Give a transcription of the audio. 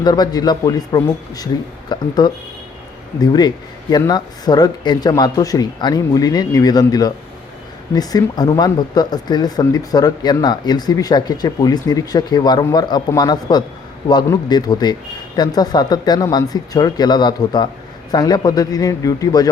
संदर्भात जिल्हा पोलीस प्रमुख श्रीकांत धिवरे यांना सरग यांच्या मातोश्री आणि मुलीने निवेदन दिलं. निस्सीम हनुमान भक्त असलेले संदीप सरग यांना LCB शाखेचे पोलीस निरीक्षक हे वारंवार अपमानास्पद वागणूक देत होते. त्यांचा सातत्यानं मानसिक छळ केला जात होता. चांगल्या पद्धतीने ड्युटी.